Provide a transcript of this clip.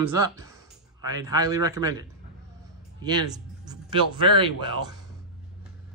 Thumbs up. I'd highly recommend it. Again, it's built very well.